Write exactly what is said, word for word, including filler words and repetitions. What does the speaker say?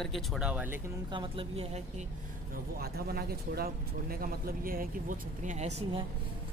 करके छोड़ा हुआ है। लेकिन उनका मतलब ये है कि वो आधा बना के छोड़ा छोड़ने का मतलब ये है कि वो छतरियाँ ऐसी हैं।